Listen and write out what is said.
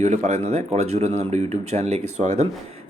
വീഡിയോയിൽ പറയുന്നത്. കോളേജ് ഗുരു എന്ന നമ്മുടെ യൂട്യൂബ് ചാനലിലേക്ക് സ്വാഗതം.